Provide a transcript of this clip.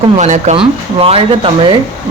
வணக்கம். வாழ்க தமிழ்.